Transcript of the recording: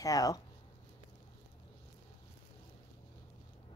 Cow.